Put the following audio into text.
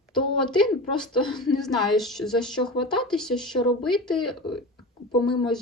То ти просто не знаєш, за що хвататися, що робити, помимо.